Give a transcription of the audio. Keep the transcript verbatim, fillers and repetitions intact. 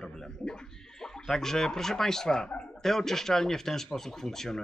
Problemu. Także proszę Państwa, te oczyszczalnie w ten sposób funkcjonują.